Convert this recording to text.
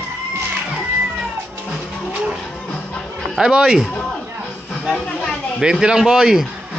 Hi, boy! 20 lang, boy.